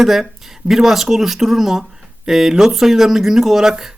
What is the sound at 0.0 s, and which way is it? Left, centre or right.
A man's voice, centre.